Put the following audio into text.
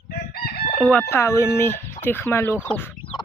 Łapały mi tych maluchów.